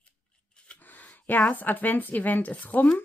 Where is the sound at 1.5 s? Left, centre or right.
Left.